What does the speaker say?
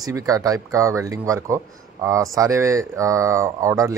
भी टाइप का welding work हो, सारे ऑर्डर।